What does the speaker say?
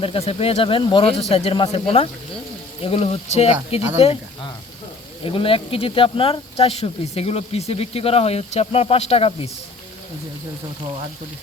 আমাদের কাছে পেয়ে যাবেন বড় সাইজের মাছের পোনা। এগুলো হচ্ছে 1 কেজিতে, এগুলো 1 কেজিতে আপনার 400 পিস। এগুলো পিসে বিক্রি করা হয় হচ্ছে আপনার 5 টাকা পিস।